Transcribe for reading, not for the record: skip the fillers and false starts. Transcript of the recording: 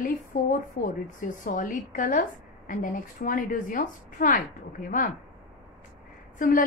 4 4, it's your solid colors, and the next one it is your striped. Okay, wow. Similarly,